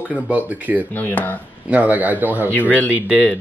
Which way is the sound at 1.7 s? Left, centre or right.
Centre.